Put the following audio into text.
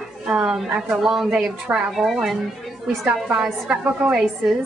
After a long day of travel, and we stopped by Scrapbook Oasis.